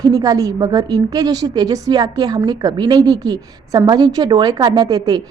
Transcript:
निकाली, मगर इनके जैसी तेजस्वी आंखें हमने कभी नहीं देखी. संभाजींचे डोळे काढण्यात येते.